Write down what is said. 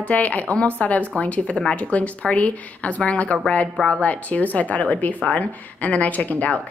Day. I almost thought I was going to for the Magic Links party. I was wearing like a red bralette too, so I thought it would be fun. And then I chickened out.